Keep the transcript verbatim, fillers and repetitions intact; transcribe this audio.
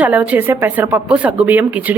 చలవ చేసే పెసరపప్పు సగ్గుబియ్యం కిచిడి.